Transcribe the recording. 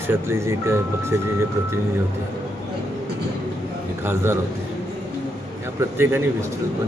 पक्षातले जे काय पक्षाचे जे प्रतिनिधी होते, जे खासदार होते, या प्रत्येकाने विस्तृतपणे.